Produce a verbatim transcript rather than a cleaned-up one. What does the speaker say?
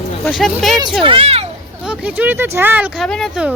প্রসাদ পেয়েছো? ও খিচুড়ি তো ঝাল, খাবে না তো।